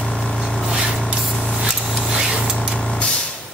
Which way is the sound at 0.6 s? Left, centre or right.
Centre.